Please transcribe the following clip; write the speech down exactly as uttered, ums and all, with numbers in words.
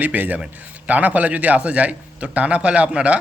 পেয়ে যাবেন। টানা ফালে যদি আসা যায়, তো টানা ফালে আপনারা।